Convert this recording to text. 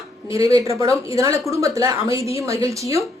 நிறைவேற்றப்படும். இதனால குடும்பத்துல அமைதியும் மகிழ்ச்சியும்.